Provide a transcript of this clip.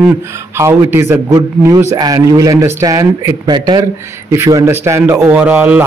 How it is a good news, and you will understand it better if you understand the overall.